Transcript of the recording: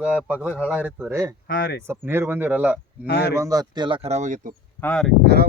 ಪಕ್ಕದಾಗ ಹಳ್ಳ ಹರಿತದ್ರಿ. ಹಾ ರೀ. ಸ್ವಲ್ಪ ನೀರ್ ಬಂದಿರಲ್ಲ, ನೀರ್ ಬಂದು ಹತ್ತಿ ಎಲ್ಲ ಖರಾಬ್ ಆಗಿತ್ತು. ಹಾ ರೀ. ಖರಾಬ್.